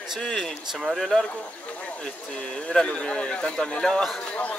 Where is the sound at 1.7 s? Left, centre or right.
Centre.